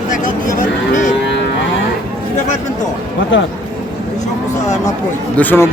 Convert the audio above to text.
কত? 290। 290।